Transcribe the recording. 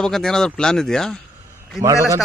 ಮಾಡ್ಬೇಕಂತ ಏನಾದ್ರು ಪ್ಲಾನ್ ಇದೆಯಾ? ಮಾಡ್ಬೇಕಂತ.